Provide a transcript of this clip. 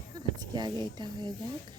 আজকে আগে এটা হয়ে যাক।